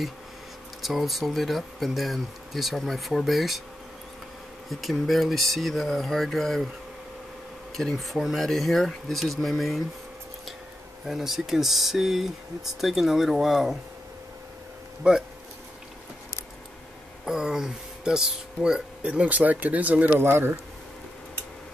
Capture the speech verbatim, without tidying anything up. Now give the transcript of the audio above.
It's also lit up, and then these are my four bays. You can barely see the hard drive getting formatted here. This is my main, and as you can see, it's taking a little while, but um, that's what it looks like. It is a little louder.